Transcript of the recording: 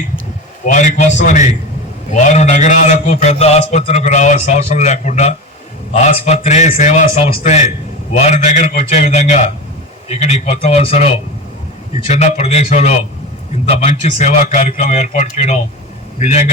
వారి కోసమని వారు నగరాలకు పెద్ద ఆసుపత్రులకు రావాల్సిన అవసరం లేకుండా ఆసుపత్రి సేవా సంస్థే వారి దగ్గరకు వచ్చే విధంగా ఇక్కడ ఈ కొత్త వలసలో ఈ చిన్న ప్రదేశంలో ఇంత మంచి సేవా కార్యక్రమం ఏర్పాటు చేయడం నిజంగా.